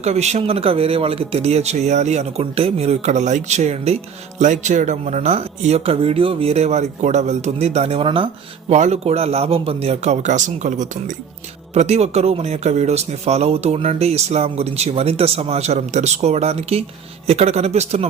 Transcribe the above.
ఒక విషయం కనుక వేరే వాళ్ళకి తెలియచేయాలి అనుకుంటే మీరు ఇక్కడ లైక్ చేయండి. లైక్ చేయడం వలన ఈ యొక్క వీడియో వేరే వారికి కూడా వెళ్తుంది. దాని వలన వాళ్ళు కూడా లాభం పొందే యొక్క అవకాశం కలుగుతుంది. ప్రతి ఒక్కరూ మన యొక్క వీడియోస్ని ఫాలో అవుతూ ఉండండి. ఇస్లాం గురించి మరింత సమాచారం తెలుసుకోవడానికి ఇక్కడ కనిపిస్తున్న